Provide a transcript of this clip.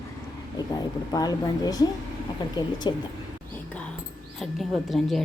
ఇక ఇప్పుడు పాలు బంద్ చేసి అక్కడికి వెళ్ళి చేద్దాం. ఇక అగ్నిహోత్రం చేయడం.